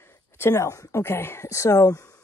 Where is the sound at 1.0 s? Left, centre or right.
Left.